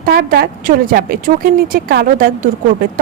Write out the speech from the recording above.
তার দাগ চলে যাবে, চোখের নিচে কালো দাগ দূর করবে।